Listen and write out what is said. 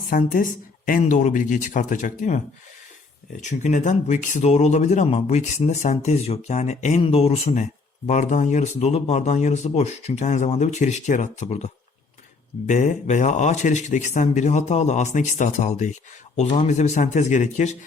Sentez en doğru bilgiyi çıkartacak, değil mi? Çünkü neden? Bu ikisi doğru olabilir ama bu ikisinde sentez yok. Yani en doğrusu ne? Bardağın yarısı dolu, bardağın yarısı boş. Çünkü aynı zamanda bir çelişki yarattı burada. B veya A çelişkide ikisinden biri hatalı. Aslında ikisi de hatalı değil. O zaman bize bir sentez gerekir.